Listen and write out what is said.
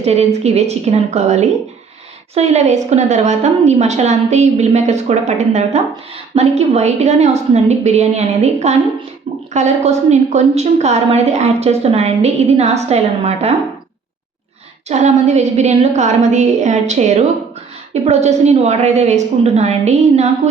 వెజిటేరియన్స్కి ఇవే చికెన్ అనుకోవాలి. సో ఇలా వేసుకున్న తర్వాత ఈ మసాలా అంతా ఈ మిల్ మేకర్స్ కూడా పట్టిన తర్వాత మనకి వైట్గానే వస్తుందండి బిర్యానీ అనేది. కానీ కలర్ కోసం నేను కొంచెం కారం అనేది యాడ్ చేస్తున్నానండి. ఇది నా స్టైల్ అనమాట. చాలామంది వెజ్ బిర్యానీలో కారం అది యాడ్ చేయరు. ఇప్పుడు వచ్చేసి నేను వాటర్ అయితే వేసుకుంటున్నానండి. నాకు.